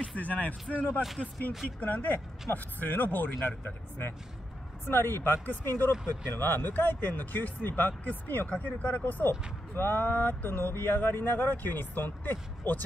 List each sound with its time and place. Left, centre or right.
0.0 s speech: left
9.8 s speech: left
10.0 s speech: left